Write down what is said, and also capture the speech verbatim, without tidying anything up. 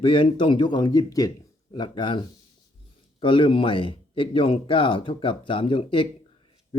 เพราะฉะนั้นต้องยกกำลังยี่สิบเจ็ดหลักการ ก็เริ่มใหม่ x ยกเก้าเท่ากับสามยก x.